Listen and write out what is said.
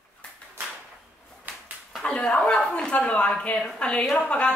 Allora, uno appunto all'Oaker. Allora, io l'ho pagato